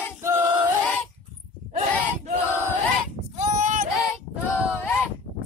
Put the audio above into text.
1 2 1 1 2 1 1 2 1।